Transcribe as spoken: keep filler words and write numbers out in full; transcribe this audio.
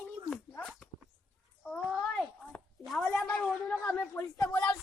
ઓય, લાવો લે અમારું હોનું, નકર અમે પોલીસ ને બોલાવશું.